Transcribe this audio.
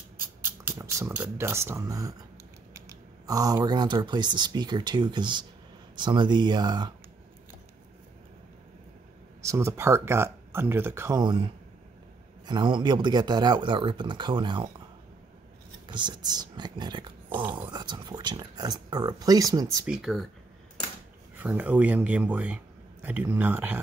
Clean up some of the dust on that. Oh, we're gonna have to replace the speaker too, because some of the part got under the cone, and I won't be able to get that out without ripping the cone out because it's magnetic. Oh, that's unfortunate. A replacement speaker for an OEM Game Boy I do not have.